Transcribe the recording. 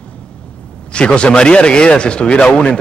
Si José María Arguedas estuviera aún entre